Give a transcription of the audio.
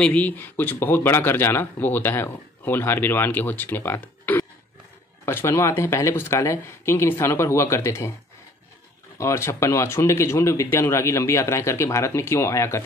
में भी कुछ बहुत बड़ा कर जाना वो होता है होनहार बिरवान के हो चिकने पात। 55वां आते हैं, पहले पुस्तकालय किन किन स्थानों पर हुआ करते थे। और 56वां, झुंड के झुंड विद्यानुरागी लंबी यात्राएं करके भारत में क्यों आया करते।